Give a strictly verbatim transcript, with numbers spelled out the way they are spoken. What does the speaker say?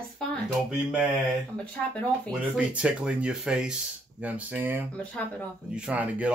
That's fine. Don't be mad. I'm gonna chop it off in your When it be sleep. tickling your face. You know what I'm saying? I'm gonna chop it off. When you trying to get